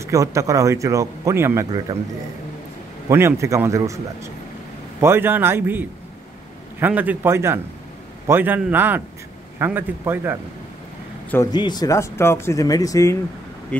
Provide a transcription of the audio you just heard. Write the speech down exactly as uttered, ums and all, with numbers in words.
হত্যা করা হয়েছিল কোনিয়াম ম্যাকুলেটাম দিয়ে। কোনিয়াম থেকে আমাদের ওষুধ আছে। পয়জন আইভি, সাংঘাতিক poison, poison nut, সাংঘাতিক poison. So this Rhus tox is a medicine.